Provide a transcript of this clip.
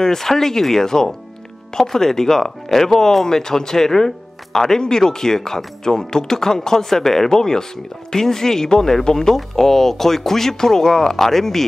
살리기 위해서 퍼프대디가 앨범의 전체를 R&B로 기획한 좀 독특한 컨셉의 앨범이었습니다. 빈스의 이번 앨범도 거의 90%가 R&B.